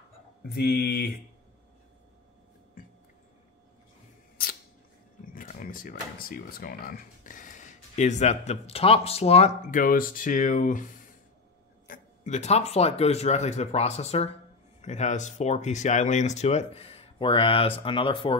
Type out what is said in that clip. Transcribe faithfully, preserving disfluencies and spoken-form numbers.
The, let me see if I can see what's going on. Is that the top slot goes to, the top slot goes directly to the processor. It has four P C I lanes to it, whereas another four